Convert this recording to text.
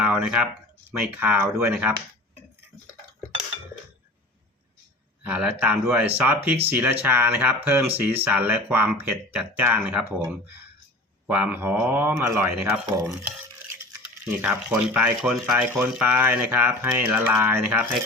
าวนะครับ ไม่คาวด้วยนะครับ และตามด้วยซอสพริกศรีราชานะครับ เพิ่มสีสันและความเผ็ดจัดจ้านนะครับผม ความหอมอร่อยนะครับผม นี่ครับคนไปคนไปคนไปนะครับ ให้ละลายนะครับให้